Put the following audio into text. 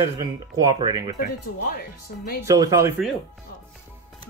Has been cooperating with me. But it's water, so maybe. So it's probably for you. Oh.